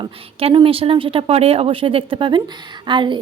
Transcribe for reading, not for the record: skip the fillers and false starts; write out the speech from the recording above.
কেন মেশালাম সেটা পরে অবশ্যই দেখতে পাবেন। আর